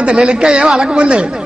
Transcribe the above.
నేను ఇంకా ఏం అనకముందే.